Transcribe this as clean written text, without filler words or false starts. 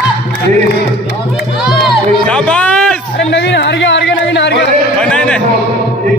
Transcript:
शाबाश। अरे नवीन हार गया, हार गया, नवीन हार गया। नहीं नहीं।